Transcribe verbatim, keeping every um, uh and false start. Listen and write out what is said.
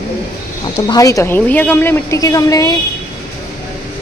हाँ तो भारी तो है ही भैया गमले, मिट्टी के गमले हैं।